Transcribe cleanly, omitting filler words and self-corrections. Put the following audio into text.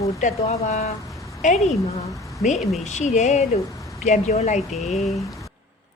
တက်သွားပါ၊အဲ့ဒီမှာမင်းအမေရှိတယ်လို့ပြန်ပြောလိုက်တယ်။